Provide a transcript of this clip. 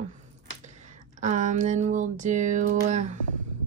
Then we'll do.